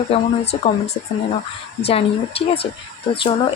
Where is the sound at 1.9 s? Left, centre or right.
Left.